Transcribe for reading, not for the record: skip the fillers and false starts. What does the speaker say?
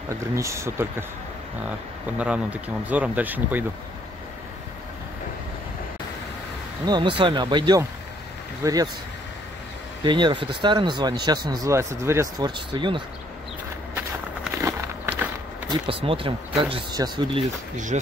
Ограничусь вот только панорамным таким обзором, дальше не пойду. Ну а мы с вами обойдем Дворец пионеров. Это старое название, сейчас он называется Дворец творчества юных. И посмотрим, как же сейчас выглядит Ижевск.